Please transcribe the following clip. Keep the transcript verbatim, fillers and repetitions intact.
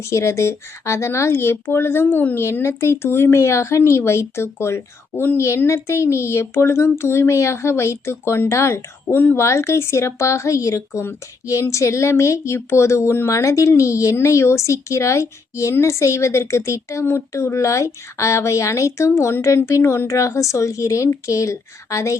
போகிறது. அதனால் எப்பொழுதும் உன் எண்ணத்தை தூய்மையாக நீ வைத்துக்கொள். உன் எண்ணத்தை நீ எப்பொழுதும் தூய்மையாக வைத்து கொண்டால் உன் வாழ்க்கை சிறப்பாக இருக்கும். என் செல்லமே, இப்போது உன் மனதில் நீ என்ன யோசிக்கிறாய், என்ன செய்வதற்கு திட்டமிட்டுள்ளாய், அவை அனைத்தும் ஒன்றன் பின் ஒன்றாக சொல்கிறேன் கேள். அதை.